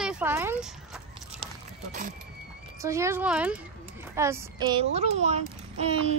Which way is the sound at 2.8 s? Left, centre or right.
Centre.